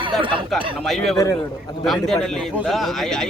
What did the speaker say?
ಟಮಕ ನಮ್ಮ ಹೈವೇ ಕಾಮಧೇನಹಳ್ಳಿಯಿಂದ.